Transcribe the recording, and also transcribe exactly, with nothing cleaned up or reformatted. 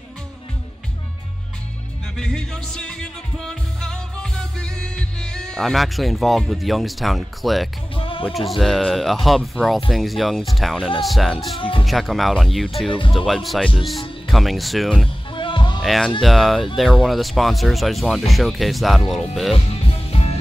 I'm actually involved with Youngstown Click, which is a, a hub for all things Youngstown in a sense. You can check them out on YouTube. The website is coming soon. And uh, they're one of the sponsors, so I just wanted to showcase that a little bit.